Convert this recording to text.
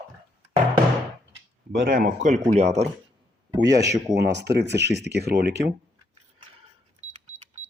Беремо калькулятор. У ящику у нас 36 таких роликів.